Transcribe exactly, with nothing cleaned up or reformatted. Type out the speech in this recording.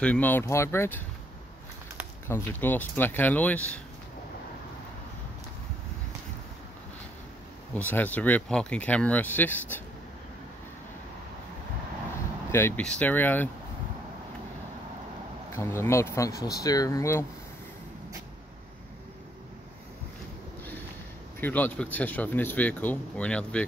Two mild hybrid, comes with gloss black alloys. Also has the rear parking camera assist, the A B stereo, comes with a multifunctional steering wheel. If you'd like to book a test drive in this vehicle or any other vehicle,